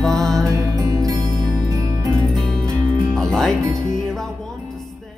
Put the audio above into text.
I like it here, I want to stay.